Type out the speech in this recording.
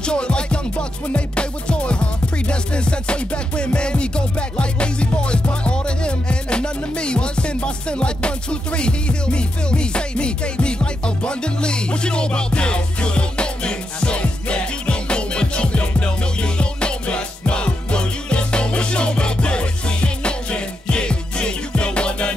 Joy like young bucks when they play with toys. Predestined since way back when, man, we go back like lazy boys. But all to him and none to me was pinned by sin like 1, 2, 3. He healed me, filled me, saved me, gave me life abundantly. What you know about this? You don't know me. So no, you don't know me. You don't know me. No, you don't know me. No, you don't know me. What you know about this? You can know me. Yeah, you don't wanna.